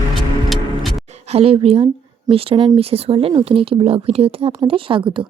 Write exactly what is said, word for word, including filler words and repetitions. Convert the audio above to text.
Hello everyone, Mister and Missus ওয়ার্ল্ডের নতুন একটি ব্লগ ভিডিওতে আপনাদের স্বাগত।